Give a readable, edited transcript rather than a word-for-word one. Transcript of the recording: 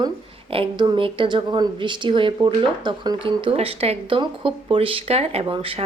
একদম মেঘটা যখন বৃষ্টি হয়ে পড়লো তখন কিন্তু আকাশটা একদম খুব পরিষ্কার এবং।